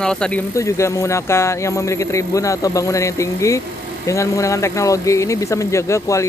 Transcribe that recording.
Stadium itu juga menggunakan yang memiliki tribun atau bangunan yang tinggi. Dengan menggunakan teknologi ini bisa menjaga kualitas.